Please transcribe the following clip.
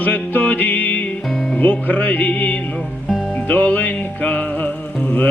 Тоді в Україну доленька.